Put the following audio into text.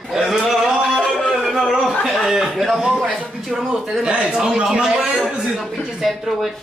Es una broma, es una broma. Yo no juego con esos pinches bromas de ustedes. Son bromas, güey. Pues sí. Un pinche centro, güey.